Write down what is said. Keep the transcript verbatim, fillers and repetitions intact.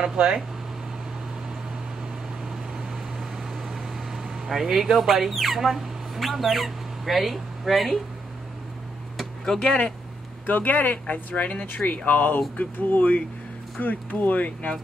Wanna play? All right, here you go, buddy. Come on. Come on, buddy. Ready? Ready? Go get it. Go get it. It's right in the tree. Oh, good boy. Good boy. Now.